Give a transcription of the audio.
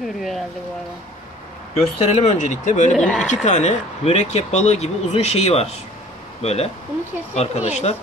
Görüyor herhalde bu hayvan. Gösterelim öncelikle. Böyle bunun iki tane mürekkep balığı gibi uzun şeyi var. Böyle. Bunu kesecek Arkadaşlar.